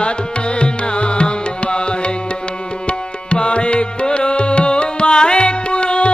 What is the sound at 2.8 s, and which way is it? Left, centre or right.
Tabla, left.